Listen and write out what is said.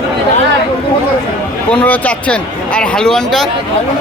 15 চাচ্ছেন। আর হালুয়ানটা?